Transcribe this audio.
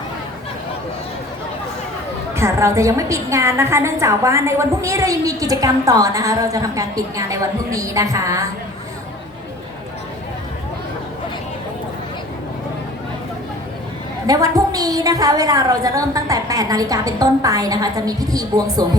ค่ะเราจะยังไม่ปิดงานนะคะ เนื่องจากว่าในวันพรุ่งนี้เรายังมีกิจกรรมต่อนะคะ เราจะทำการปิดงานในวันพรุ่งนี้นะคะ ในวันพรุ่งนี้นะคะ เวลาเราจะเริ่มตั้งแต่ 8 นาฬิกาเป็นต้นไปนะคะ จะมีพิธีบวงสรวง